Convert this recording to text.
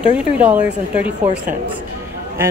$33.34. And